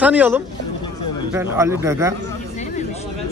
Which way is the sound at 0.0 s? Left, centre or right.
Centre.